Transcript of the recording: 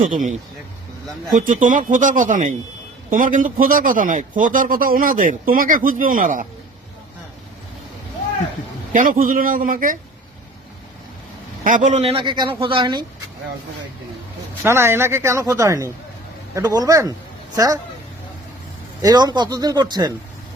তুমি খুঁজছো, তোমার খোঁজার কথা নেই, তোমার কিন্তু খোঁজার কথা নাই, খোঁজার কথা ওনাদের, তোমাকে খুঁজবে ওনারা। কেন খুঁজলো না তোমাকে? হ্যাঁ বলুন, এনাকে কেন খোঁজা হয়নি? না না, এনাকে কেন খোঁজা হয়নি একটু বলবেন স্যার? এরকম কতদিন করছেন?